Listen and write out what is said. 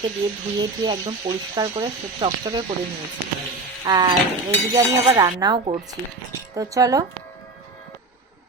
দিয়ে ধুয়ে ধুয়ে একদম পরিষ্কার করে চকচকে করে নিয়েছি। আর এইদিকে আমি আবার রান্নাও করছি। তো চলো।